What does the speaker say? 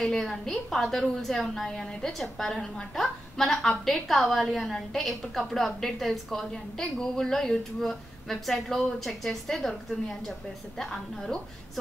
లేదండి, పాత రూల్సే ఉన్నాయి అని అయితే చెప్పారనమాట. మన అప్డేట్ కావాలి అని అంటే, ఎప్పటికప్పుడు అప్డేట్ తెలుసుకోవాలి అంటే గూగుల్లో, యూట్యూబ్ వెబ్సైట్లో చెక్ చేస్తే దొరుకుతుంది అని చెప్పేసి అయితే అన్నారు. సో.